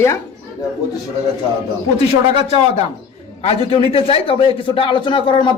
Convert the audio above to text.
এটা 2500 টাকা চাওয়া দাম। 2500 টাকা চাওয়া দাম। আজও কেউ নিতে চাই তবে কিছুটা আলোচনা করার মাধ্যমে।